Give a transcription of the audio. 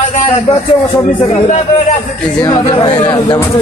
এই যে আমাদের ভাইয়েরা আড্ডা।